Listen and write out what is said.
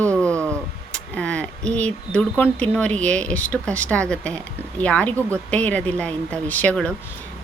ಈ ದುಡ್ಕೊಂಡು ತಿನ್ನೋರಿಗೆ ಎಷ್ಟು ಕಷ್ಟ ಆಗುತ್ತೆ, ಯಾರಿಗೂ ಗೊತ್ತೇ ಇರೋದಿಲ್ಲ ಇಂಥ ವಿಷಯಗಳು.